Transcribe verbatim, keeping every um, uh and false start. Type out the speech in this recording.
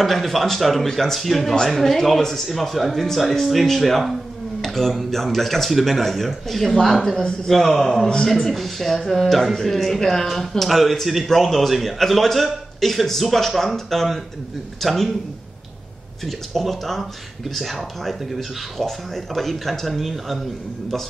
Gleich eine Veranstaltung mit ganz vielen Weinen und ich glaube, es ist immer für einen Winzer extrem schwer. Ähm, wir haben gleich ganz viele Männer hier. Ich erwarte, was du sagst. Ja. Ich schätze dich sehr. Also, Danke, Elisabeth. Ja. Also jetzt hier nicht Brown-Nosing hier. Also Leute, ich finde es super spannend. Ähm, Tannin finde ich ist auch noch da. Eine gewisse Herbheit, eine gewisse Schroffheit, aber eben kein Tannin, ähm, was